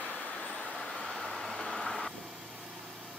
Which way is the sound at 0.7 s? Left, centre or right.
Centre.